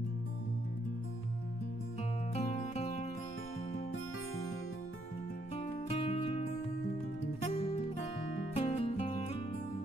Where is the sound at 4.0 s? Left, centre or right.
Left.